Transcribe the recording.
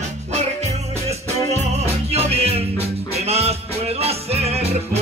Porque hoy estuvo lloviendo, ¿qué más puedo hacer?